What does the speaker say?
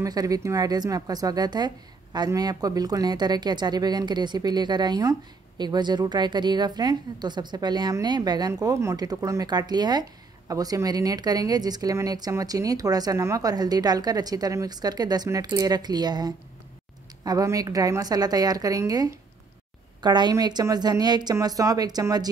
Maker with new ideas में आपका स्वागत है। आज मैं आपको बिल्कुल नए तरह की अचारी बैगन की रेसिपी लेकर आई हूँ। एक बार ज़रूर ट्राई करिएगा फ्रेंड। तो सबसे पहले हमने बैगन को मोटे टुकड़ों में काट लिया है। अब उसे मैरिनेट करेंगे, जिसके लिए मैंने 1 चम्मच चीनी, थोड़ा सा नमक और हल्दी डालकर अच्छी तरह मिक्स करके 10 मिनट के लिए रख लिया है। अब हम एक ड्राई मसाला तैयार करेंगे। कढ़ाई में 1 चम्मच धनिया, 1 चम्मच सौंफ, 1 चम्मच।